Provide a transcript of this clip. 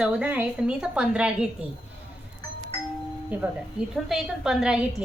14 आहे, तर मी इथं 15 घेते. हे बघा, इथून तर इथून 15 घेतली.